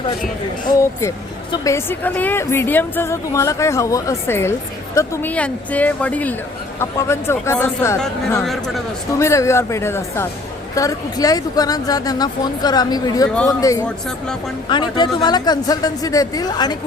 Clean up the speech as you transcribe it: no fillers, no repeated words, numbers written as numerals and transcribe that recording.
Okay, so basically व्हीडीएमचं जर तुम्हाला काही हवं असेल तर तुम्ही, यांचे वडील अप्पाबन चौकात असतात. चौकात, मी रविवार पेठेत असतो. तुम्ही रविवार पेठेत असतात, तर कुठल्याही दुकानात जा, त्यांना फोन करा, मी व्हिडिओ फोन देईन. व्हॉट्सअपला पण आणि ते तुम्हाला कन्सल्टन्सी देतील आणि.